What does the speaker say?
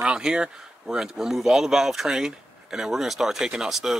Around here, we're going to remove all the valve train, and then we're going to start taking out studs.